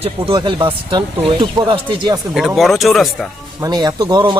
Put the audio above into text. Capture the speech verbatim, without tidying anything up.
Patuakhali bus stand. তো একটু পর আসতে যে আজকে এটা বড় চৌরাস্তা, মানে এত গরম।